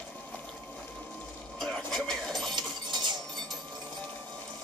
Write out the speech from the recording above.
Come here.